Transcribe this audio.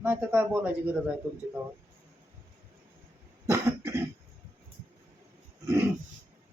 नाही तर काय बोलायची गरज आहे तुमची तेव्हा?